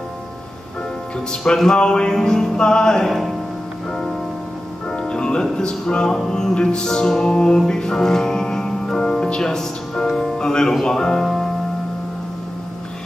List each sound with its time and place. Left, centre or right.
1.3 s music: centre
4.8 s music: centre